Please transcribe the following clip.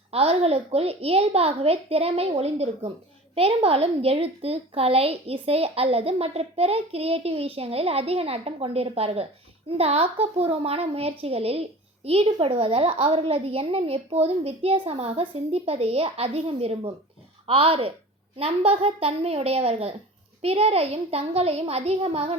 அவர்களுக்குள் இயல்பாகவே திறமை ஒளிந்திருக்கும். பெரும்பாலும் எழுத்து, கலை, இசை அல்லது மற்ற பிற கிரியேட்டிவ் விஷயங்களில் அதிக நாட்டம் கொண்டிருப்பார்கள். இந்த ஆக்கப்பூர்வமான முயற்சிகளில் ஈடுபடுவதால் அவர்களது எண்ணம் எப்போதும் வித்தியாசமாக சிந்திப்பதையே அதிகம் விரும்பும். 6. நம்பகத்தன்மையுடையவர்கள். பிறரையும் தங்களையும் அதிகமாக.